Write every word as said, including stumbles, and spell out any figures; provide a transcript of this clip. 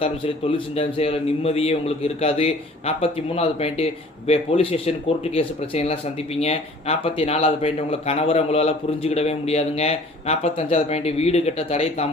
சரி, தொழில் செஞ்சாலும் சரி, அதில் நிம்மதியே உங்களுக்கு இருக்காது. நாற்பத்தி மூணாவது point, police station court case பிரச்சனைலாம் சந்திப்பீங்க. நாற்பத்தி நாலாவது பாயிண்ட்டு, உங்களை கணவரை உங்களால் புரிஞ்சுக்கிடவே முடியாதுங்க. நாற்பத்தஞ்சாவது பாயிண்ட்டு, வீடு கட்ட தடை தாம.